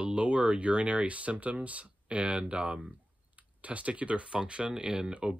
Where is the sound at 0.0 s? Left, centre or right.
Right.